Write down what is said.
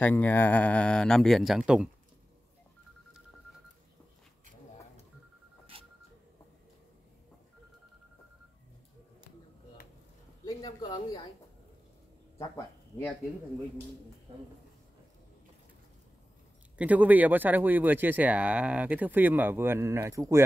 Thanh Nam Điền Giáng Tùng. Linh Nam Cường gì anh? Chắc vậy, nghe tiếng thằng Linh. Kính thưa quý vị, Bonsai Đức Huy vừa chia sẻ cái thước phim ở vườn chú Quyền.